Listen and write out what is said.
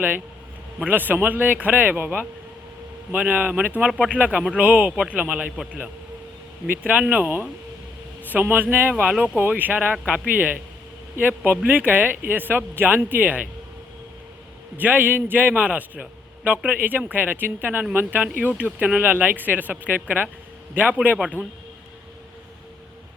आहे. म्हटलं, समजलं हे खरं आहे बाबा. म्हणे तुम्हाला पटलं का? म्हटलं, हो पटलं, मलाही पटलं. मित्रांनो, समझने वालों को इशारा काफ़ी है. ये पब्लिक है, ये सब जानती है. जय हिंद, जय महाराष्ट्र. डॉक्टर एजम खैरा, चिंतन आणि मंथन यूट्यूब चॅनलला like, share, subscribe करा. द्या पुढे पाठवून.